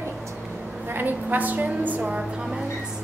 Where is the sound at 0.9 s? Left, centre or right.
Right.